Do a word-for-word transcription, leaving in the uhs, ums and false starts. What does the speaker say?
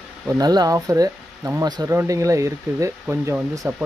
ஒரு நல்ல ஆஃபரு நம்ம சரௌண்டிங்கில் இருக்குது. கொஞ்சம் வந்து சப்போர்ட்.